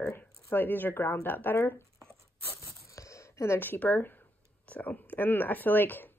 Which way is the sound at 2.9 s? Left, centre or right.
Left.